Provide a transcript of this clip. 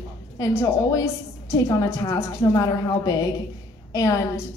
And to always take on a task, no matter how big, and